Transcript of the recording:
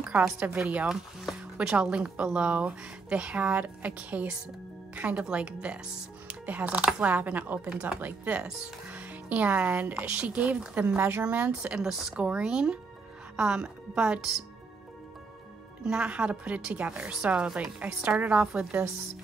Across a video, which I'll link below, that had a case kind of like this. It has a flap and it opens up like this. And she gave the measurements and the scoring, but not how to put it together. So like I started off with this.